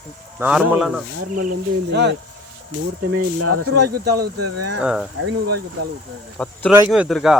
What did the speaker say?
நார்மலான நார்மல் வந்து இந்த முகூர்த்தமே இல்லாத 10 ரூபாய்க்கு வித்தாலும் வித்துது, 500 ரூபாய்க்கு வித்தாலும் வித்துது. 10 ரூபாய்க்குமே வித்துருக்கா?